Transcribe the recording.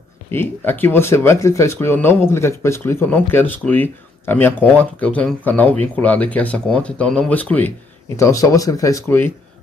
E aqui você vai clicar em excluir. Eu não vou clicar aqui para excluir, porque eu não quero excluir a minha conta, porque eu tenho um canal vinculado aqui a essa conta, então não vou excluir. Então é só você clicar em excluir.